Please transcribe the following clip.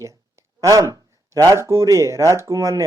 આમ રાજકુંવરીએ રાજકુમારને.